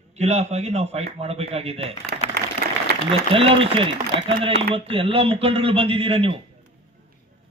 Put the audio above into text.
ಖಿಲಾಫ್ ಆಗಿ ನಾವು ಫೈಟ್ ಮಾಡಬೇಕಾಗಿದೆ ಇವತ್ತೆಲ್ಲರೂ ಸೇರಿ. ಯಾಕಂದ್ರೆ ಇವತ್ತು ಎಲ್ಲ ಮುಖಂಡರುಗಳು ಬಂದಿದ್ದೀರಾ ನೀವು.